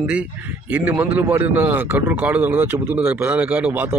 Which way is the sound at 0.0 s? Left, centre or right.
Centre.